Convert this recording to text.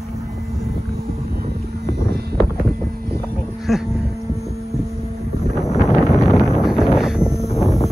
(no speech)